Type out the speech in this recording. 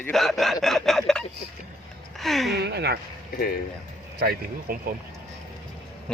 Enak. ใส่ถึงขมๆ